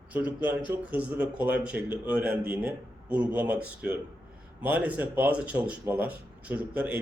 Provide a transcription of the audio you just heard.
Çocukların çok hızlı ve kolay bir şekilde öğrendiğini vurgulamak istiyorum. Maalesef bazı çalışmalar çocuklar